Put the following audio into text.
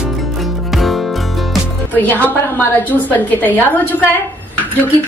तो यहाँ पर हमारा जूस बनके तैयार हो चुका है, जो कि